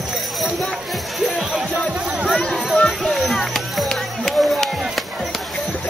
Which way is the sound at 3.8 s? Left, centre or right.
Centre.